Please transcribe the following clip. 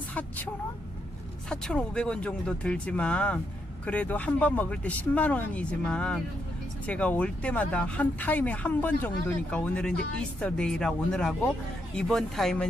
4,000원? 4,500원 정도 들지만 그래도 한 번 먹을 때 10만 원이지만 제가 올 때마다 한 타임에 한 번 정도니까 오늘은 이제 Easter day라 오늘하고 이번 타임은.